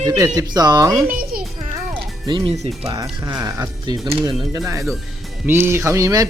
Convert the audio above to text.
11 12 ไม่มีสีฟ้าเหรอ ไม่มีสีฟ้าค่ะเอาสีน้ำเงินนั้นก็ได้ลูก มีเขามีแม่